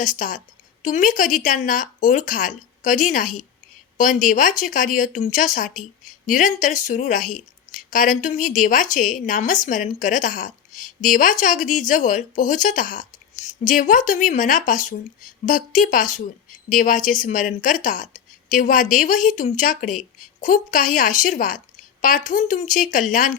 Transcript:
असतात. तुम्ही कधी त्यांना ओळखाल, कधी नाही, पण देवाचे कार्य तुमच्यासाठी निरंतर सुरू राहील, कारण तुम्ही देवाचे नामस्मरण करत आहात, देवाच्या अगदी जवळ पोहोचत आहात. जेव्हा तुम्ही मनापासून भक्तीपासून देवाचे स्मरण करतात तेव्हा देवही तुमच्याकडे खूप काही आशीर्वाद पाठवून तुमचे कल्याण.